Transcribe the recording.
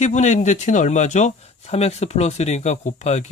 t분의 1인데 t는 얼마죠? 3x 플러스 1이니까 곱하기.